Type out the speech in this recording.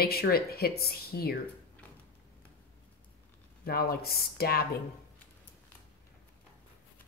Make sure it hits here. Not like stabbing.